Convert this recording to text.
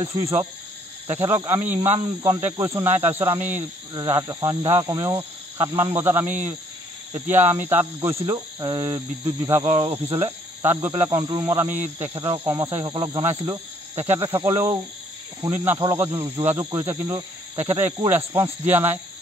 Switch off. তেখেতক আমি ইমান contact কৰিছোঁ, নাই। তাৰপিছত আমি সন্ধ্যা কমেও 7মান বজাত আমি এতিয়া আমি তাত গৈছিলোঁ বিদ্যুৎ বিভাগৰ অফিচলৈ। তাত গৈ পেলাই কণ্ট্ৰল ৰুমত আমি তেখেতৰ কৰ্মচাৰীসকলক জনাইছিলোঁ। তেখেতসকলেও শোণিত নাথৰ লগত যোগাযোগ কৰিছে, কিন্তু তেখেতে একো ৰেচপন্স দিয়া নাই।